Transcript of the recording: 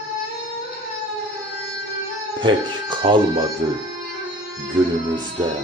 Pek kalmadı günümüzde.